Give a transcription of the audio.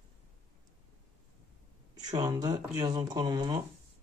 Şu anda cihazın konumunu.